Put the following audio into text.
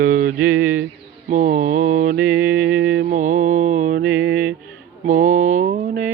যে মনে মনে মনে।